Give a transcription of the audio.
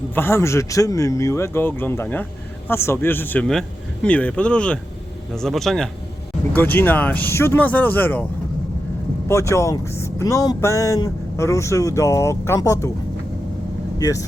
Wam życzymy miłego oglądania, a sobie życzymy miłej podróży. Do zobaczenia. Godzina 7:00. Pociąg z Phnom Penh ruszył do Kampotu. Jest.